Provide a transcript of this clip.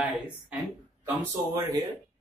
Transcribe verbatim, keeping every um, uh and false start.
And comes over here.